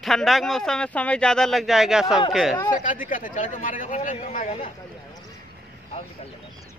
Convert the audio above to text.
ठंडा के मौसम में समय ज्यादा लग जाएगा सबके। क्या दिक्कत है, चढ़ के मारेगा अपना टाइम कमाएगा ना।